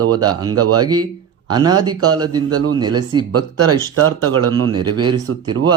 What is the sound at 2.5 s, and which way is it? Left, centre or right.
Speech, right.